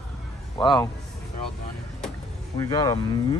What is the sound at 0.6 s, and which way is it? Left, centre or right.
Speech, centre.